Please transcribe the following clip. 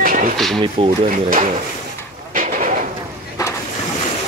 รู้สึกมีปูด้วยมีอะไรด้วย